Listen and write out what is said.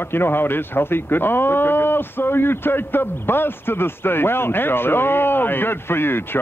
You know how it is. Healthy, good. Oh, good. So you take the bus to the station, Well, Charlie. Actually, Oh, good for you, Charlie.